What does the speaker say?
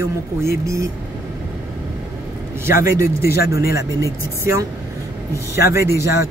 Yo moko oyebi, j'avais déjà donné la bénédiction, j'avais déjà.